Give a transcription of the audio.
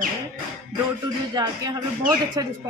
Door to door जाके हमें बहुत अच्छा रिस्पॉन्स।